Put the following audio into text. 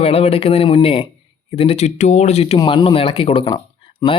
വിളവെടുക്കുന്നതിന് മുന്നേ ഇതിന്റെ ചുറ്റോട് ചുറ്റും മണ്ണൊന്ന് ഇളക്കി കൊടുക്കണം. എന്നാൽ.